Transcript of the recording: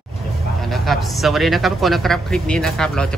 นะครับสวัสดีนะครับทุกคนนะครับคลิปนี้นะครับเราจะ